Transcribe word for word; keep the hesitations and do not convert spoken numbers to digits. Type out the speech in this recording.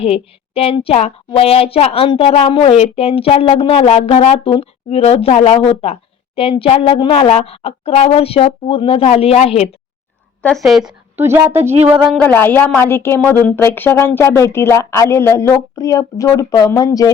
त्यांच्या वयाच्या अंतरामुळे त्यांच्या लग्नाला घरातून विरोध झाला होता. त्यांच्या लग्नाला अकरा वर्ष पूर्ण झाली आहेत. तसेच तुझ्यात जीव रंगला या मालिकेमधून प्रेक्षकांच्या भेटीला आलेलं लोकप्रिय जोडपं म्हणजे.